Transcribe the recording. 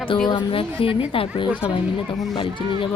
তো আমরা খেয়ে নিই, তারপরে সবাই মিলে তখন বাড়ি চলে যাবো।